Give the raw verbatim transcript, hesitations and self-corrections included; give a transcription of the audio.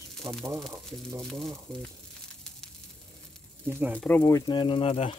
Бабахает, бабахает. Не знаю, пробовать, наверное, надо.